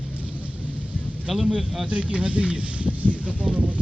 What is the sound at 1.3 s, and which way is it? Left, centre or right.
Speech, centre.